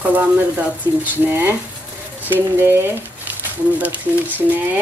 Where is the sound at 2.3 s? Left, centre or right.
Right.